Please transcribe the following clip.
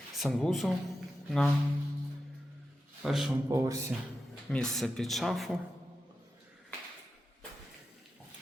Санвузол на першому поверсі, місце під шафу.